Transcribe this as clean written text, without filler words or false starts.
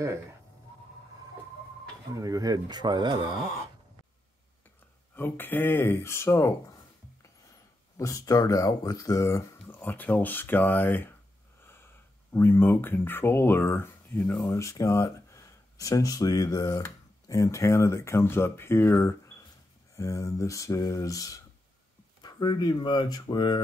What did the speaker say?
Okay, I'm gonna go ahead and try that out. Okay, so let's start out with the Autel Sky remote controller. You know, it's got essentially the antenna that comes up here, and this is pretty much where